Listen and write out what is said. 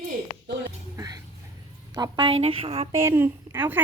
ต่อไปนะคะเป็นเอาค่ะ